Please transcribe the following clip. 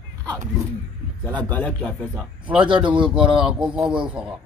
Ah, c'est la galère qui a fait ça. Fulacɛ de b'o kɔrɔ, a ko f'a bɛ faga.